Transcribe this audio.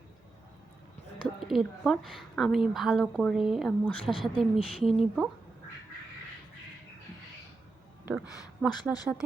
তো এরপর আমি ভালো করে মশলার সাথে মিশিয়ে নিব। তো মশলার সাথে।